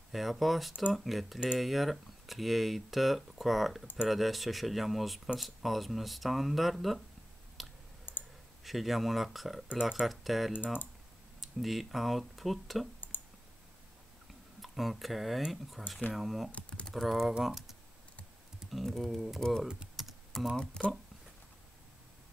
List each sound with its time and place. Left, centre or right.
0.1 s speech: centre
7.6 s clicking: centre
8.1 s clicking: left
8.6 s speech: centre
9.7 s speech: centre
10.0 s speech: centre
13.1 s clicking: left
14.6 s speech: centre
16.5 s speech: left
16.9 s speech: centre
18.6 s speech: centre
20.0 s typing: centre
20.8 s speech: centre